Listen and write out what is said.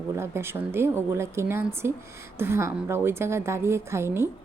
ওগুলা বেসন দিয়ে ওগুলা কিনে আনছি। তো আমরা ওই জায়গায় দাঁড়িয়ে খাইনি।